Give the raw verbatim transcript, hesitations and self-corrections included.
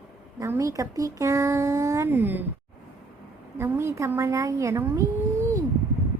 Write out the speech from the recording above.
น้องมี่กับพี่เงิน น้องมี่ทำอะไรอ่ะน้องมี่